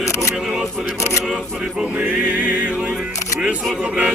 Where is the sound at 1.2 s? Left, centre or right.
Centre.